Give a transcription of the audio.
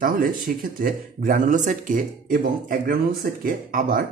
তাহলে সেক্ষেত্রে গ্রানুলোসাইটকে এবং অ্যাগ্রানুলোসাইটকে আবার